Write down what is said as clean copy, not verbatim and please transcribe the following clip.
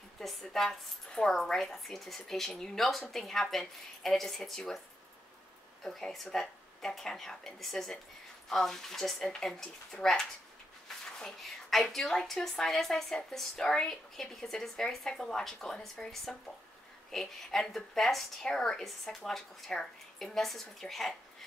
That's horror, right? That's the anticipation. You know something happened, and it just hits you with, okay, so that can happen. This isn't just an empty threat. Okay. I do like to assign, as I said, this story, okay, because it is very psychological and it's very simple. Okay, and the best terror is psychological terror. It messes with your head.